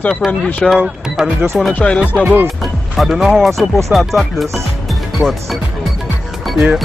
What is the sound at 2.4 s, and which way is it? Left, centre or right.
Speech, centre.